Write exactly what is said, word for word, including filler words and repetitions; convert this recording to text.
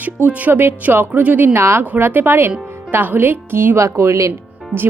উৎসবের চক্র যদি না ঘোরাতে পারেন তাহলে কী বা করলেন?